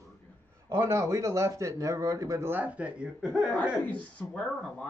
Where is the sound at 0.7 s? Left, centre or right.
Right.